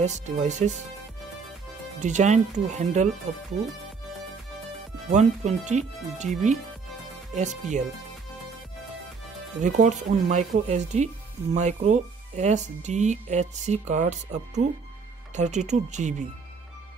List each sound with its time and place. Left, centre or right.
0.0 s speech: right
2.0 s speech: right
5.1 s speech: right
9.6 s speech: right